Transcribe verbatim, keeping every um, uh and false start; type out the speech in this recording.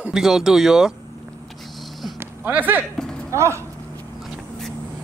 What you gonna do, y'all? Oh, that's it. Oh.